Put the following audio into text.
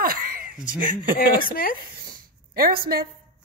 Aerosmith? Aerosmith.